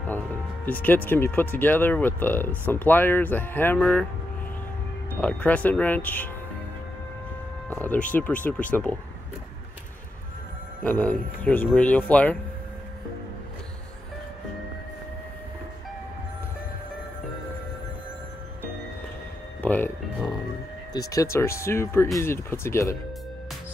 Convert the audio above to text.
These kits can be put together with some pliers, a hammer, a crescent wrench. They're super, super simple. And then here's a radio flyer. But these kits are super easy to put together.